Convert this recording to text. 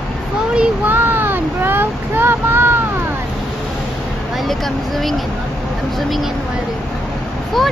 41, bro, come on. Look, I'm zooming in. I'm zooming in while.